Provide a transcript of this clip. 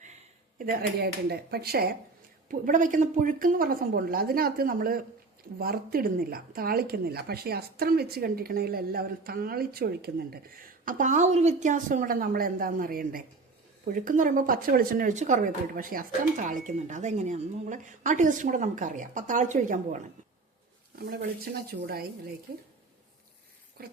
ഇത് റെഡി ആയിട്ടുണ്ട്. പക്ഷേ ഇവിടെ വയ്ക്കുന്ന പുഴുക്കെന്ന് പറഞ്ഞ സംഭവമുണ്ടല്ലോ, അതിനകത്ത് നമ്മൾ വറുത്തിടുന്നില്ല, താളിക്കുന്നില്ല. പക്ഷേ അസ്ത്രം വെച്ച് കണ്ടിരിക്കണമെങ്കിൽ എല്ലാവരും താളിച്ചൊഴിക്കുന്നുണ്ട്. അപ്പോൾ ആ ഒരു വ്യത്യാസവും കൂടെ നമ്മൾ എന്താണെന്ന് അറിയണ്ടേ. പുഴുക്കെന്ന് പറയുമ്പോൾ പച്ച വെളിച്ചെണ്ണ ഒഴിച്ച് കറിവേപ്പിലിട്ട്, പക്ഷേ അസ്ത്രം താളിക്കുന്നുണ്ട്. അതെങ്ങനെയാണെന്ന് നമ്മൾ ആ ടേസ്റ്റും കൂടെ നമുക്കറിയാം. അപ്പോൾ താളിച്ചൊഴിക്കാൻ പോവാണ്. നമ്മുടെ വെളിച്ചെണ്ണ ചൂടായി, ഇതിലേക്ക്.